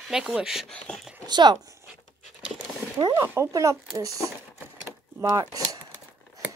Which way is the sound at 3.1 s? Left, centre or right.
Right.